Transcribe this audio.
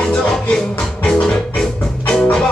Talking.